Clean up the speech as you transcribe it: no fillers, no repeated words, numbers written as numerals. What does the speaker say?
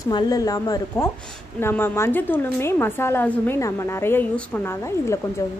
Smell இல்லாமல் இருக்கும். நம்ம மஞ்சத்தூளுமே மசாலாஸுமே நம்ம நிறைய யூஸ் பண்ணால் தான் இதில் கொஞ்சம்.